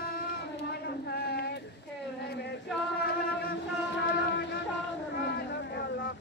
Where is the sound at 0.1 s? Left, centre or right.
Left.